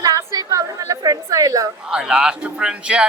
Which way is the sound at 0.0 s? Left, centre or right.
Right.